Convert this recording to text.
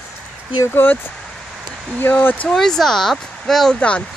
You got your toys up. Well done.